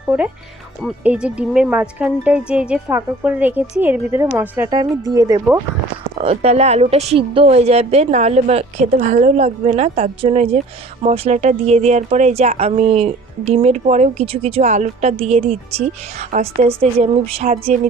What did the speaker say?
করে এই যে ডিমের মাঝখানটায় যে এই যে ফাঁকা করে রেখেছি, এর ভিতরে মশলাটা আমি দিয়ে দেবো। তাহলে আলুটা সিদ্ধ হয়ে যাবে, নাহলে খেতে ভালো লাগবে না। তার জন্য এই যে মশলাটা দিয়ে দেওয়ার পরে এই যে আমি ডিমের পরেও কিছু কিছু আলুটা দিয়ে দিচ্ছি। আস্তে আস্তে যে আমি সাজিয়ে।